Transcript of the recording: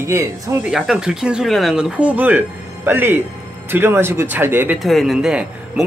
이게 성대 약간 긁힌 소리가 나는 건 호흡을 빨리 들여 마시고 잘 내뱉어야 했는데.